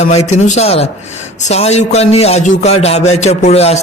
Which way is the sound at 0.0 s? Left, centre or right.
Left.